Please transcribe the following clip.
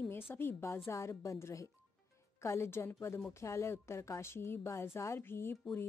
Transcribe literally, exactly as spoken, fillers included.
में सभी बाजार बंद रहे। कल जनपद मुख्यालय उत्तरकाशी बाजार भी पूरी।